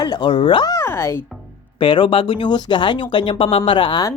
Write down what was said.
Alright! Pero bago nyo husgahan yung kanyang pamamaraan,